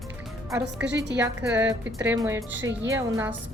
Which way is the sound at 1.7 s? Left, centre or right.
Centre.